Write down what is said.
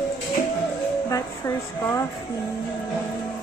But first, coffee.